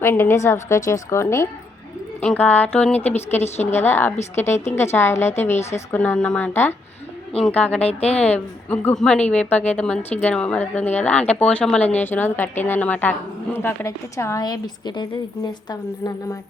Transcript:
వెంటనే సబ్స్క్రైబ్ చేసుకోండి. ఇంకా టోనీ అయితే బిస్కెట్ ఇచ్చింది కదా, ఆ బిస్కెట్ అయితే ఇంకా చాయ్లో అయితే వేసేసుకున్నాను అన్నమాట. ఇంకా అక్కడైతే గుమ్మడి వేపాకైతే మంచిగా కనబడుతుంది కదా, అంటే పోషమ్మలం చేసిన రోజు కట్టింది అన్నమాట. ఇంకా అక్కడైతే చాయ్ బిస్కెట్ అయితే తినేస్తా ఉన్నాను అన్నమాట.